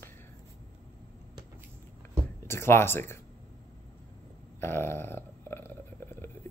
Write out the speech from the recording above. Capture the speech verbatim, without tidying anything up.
It's a classic. Uh,